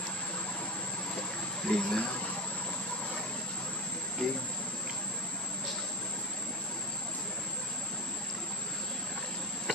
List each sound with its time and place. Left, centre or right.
1.7 s speech: left
4.2 s speech: centre